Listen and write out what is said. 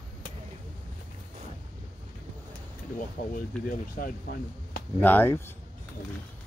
Had to walk all the way to the other side to find them. Knives?